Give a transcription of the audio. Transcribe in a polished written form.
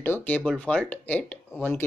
To cable fault at 1